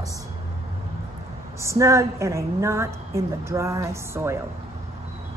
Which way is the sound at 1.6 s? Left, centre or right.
Centre.